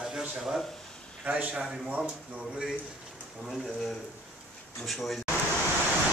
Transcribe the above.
Агар шавад, шаҳри мо ҳам дорои ҳамин мушоҳида.